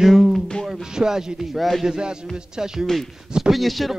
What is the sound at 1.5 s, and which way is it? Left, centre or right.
Speech, centre.